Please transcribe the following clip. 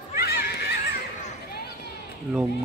लोग।